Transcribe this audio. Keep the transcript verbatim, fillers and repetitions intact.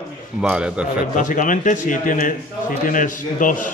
Vale, perfecto. Básicamente, si tienes, si tienes dos.